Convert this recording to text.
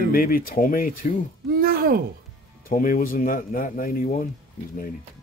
Maybe Thome too? No. Thome was in not 91. He was 92.